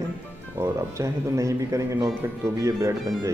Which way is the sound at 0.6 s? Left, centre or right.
Right.